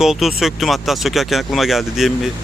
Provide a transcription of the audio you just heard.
Koltuğu söktüm, hatta sökerken aklıma geldi diye bir.